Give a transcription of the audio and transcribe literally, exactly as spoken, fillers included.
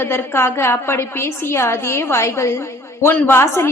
அதற்காக அப்படி பேசிய அதே வாய்கள் உன் வாசலில்.